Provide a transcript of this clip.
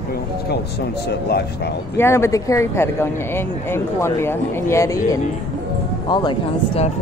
Well, it's called Sunset Lifestyle. Yeah, no, but they carry Patagonia and Columbia and Yeti and all that kind of stuff.